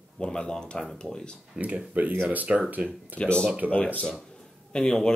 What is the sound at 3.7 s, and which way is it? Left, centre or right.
Speech, left.